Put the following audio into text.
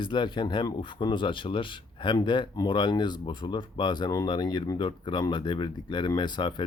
İzlerken hem ufkunuz açılır hem de moraliniz bozulur. Bazen onların 24 gramla devirdikleri mesafe.